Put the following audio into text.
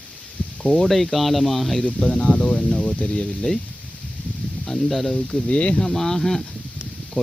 கோடை காலமாக இருப்பதனாலோ என்னவோ தெரியவில்லை, அந்த அளவுக்கு வேகமாக.